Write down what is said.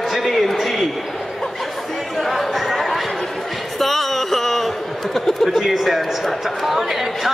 Ginny and T. Stop! The T stands for okay.